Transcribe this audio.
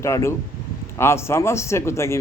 ఉంటాడు. ఆ సమస్యకు తగిన.